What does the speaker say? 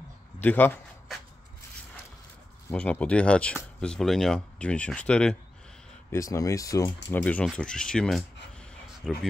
Dycha. Można podjechać. Wyzwolenia 94. Jest na miejscu. Na bieżąco czyścimy. Robimy.